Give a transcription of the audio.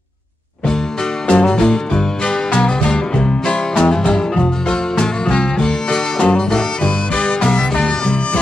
(no speech)